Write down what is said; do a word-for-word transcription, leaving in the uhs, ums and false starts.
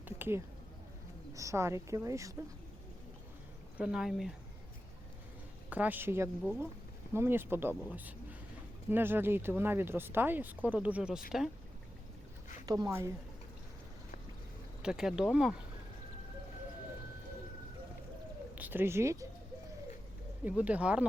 Такі шарики вийшли. Принаймні, краще, як було. Ну, мені сподобалось. Не жалійте, вона відростає, скоро дуже росте. Хто має таке вдома, стрижіть, і буде гарно.